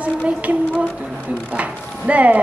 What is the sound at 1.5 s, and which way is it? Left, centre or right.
Speech, right.